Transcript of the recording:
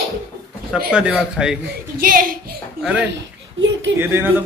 सबका दिमाग खाएगी। ये अरे ये देना तो।